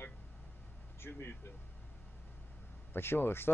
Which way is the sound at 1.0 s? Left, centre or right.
Left.